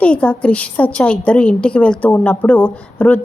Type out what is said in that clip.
ఇక క్రిష్ సత్య ఇద్దరు ఇంటికి వెళ్తూ ఉన్నప్పుడు.